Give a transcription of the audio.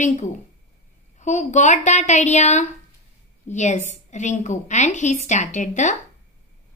Rinku. Who got that idea? Yes, Rinku. And he started the